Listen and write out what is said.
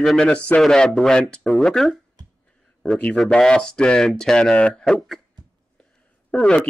For Minnesota, Brent Rooker. Rookie for Boston, Tanner Houck. Rookie.